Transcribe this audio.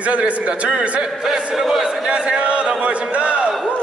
인사드리겠습니다. 둘, 셋, Best The Boys. 안녕하세요, 더보이즈입니다.